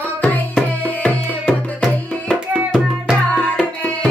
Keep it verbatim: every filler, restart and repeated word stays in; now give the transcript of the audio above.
गई रे, वो तो दिल्ली के बाजार में।